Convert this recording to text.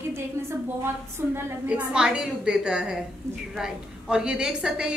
देखने से बहुत सुंदर लगने वाला है, एक स्मार्टी लुक देता है, राइट। और ये देख सकते हैं।